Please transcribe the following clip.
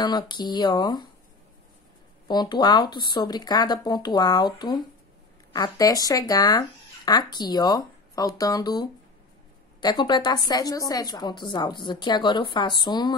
Aqui, ó, ponto alto sobre cada ponto alto, até chegar aqui, ó, faltando até completar meus 7 pontos altos. Aqui agora eu faço uma,